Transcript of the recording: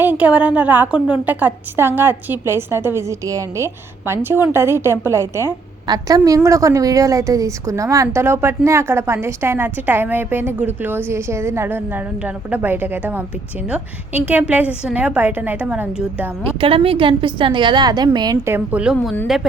ఇంకెవరైనా రాకుండా ఉంటే ఖచ్చితంగా వచ్చి ఈ ప్లేస్ని అయితే విజిట్ చేయండి, మంచిగా ఉంటుంది ఈ టెంపుల్ అయితే. అట్లా మేము కూడా కొన్ని వీడియోలు అయితే తీసుకున్నాము. అంతలోపటినే అక్కడ పనిచేసే ఆయన వచ్చి టైం అయిపోయింది, గుడి క్లోజ్ చేసేది, నడు నడు అనుకుంటే బయటకైతే పంపించిండు. ఇంకేం ప్లేసెస్ ఉన్నాయో బయటనైతే మనం చూద్దాము. ఇక్కడ మీకు కనిపిస్తుంది కదా, అదే మెయిన్ టెంపుల్. ముందే.